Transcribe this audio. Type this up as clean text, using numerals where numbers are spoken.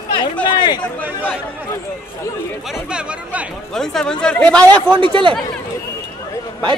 Varun sir, Varun sir. ए भाई, ये phone नीचे ले। भाई।